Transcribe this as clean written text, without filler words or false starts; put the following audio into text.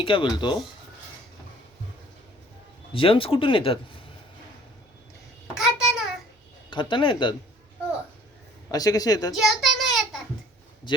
मी काय बोलतो, जर्म्स कुठून येतात? खाताना. खाताना येतात? हो. असे कसे येतात? जेवताना येतात.